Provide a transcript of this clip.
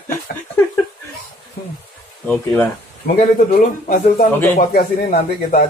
Oke lah. Mungkin itu dulu Mas Sultan untuk podcast ini, nanti kita